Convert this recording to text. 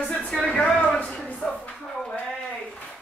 It's gonna go. It's gonna be so far away.